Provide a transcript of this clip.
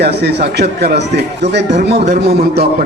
असे साक्षात्कार असते. जो काही धर्म धर्म म्हणतो आपण.